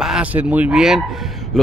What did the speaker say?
Pasen muy bien.